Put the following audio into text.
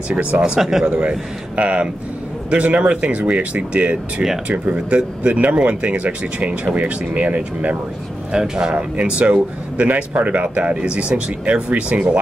Secret sauce with you, by the way. There's a number of things we actually did to improve it. The number one thing is actually change how we actually manage memory. And so the nice part about that is essentially every single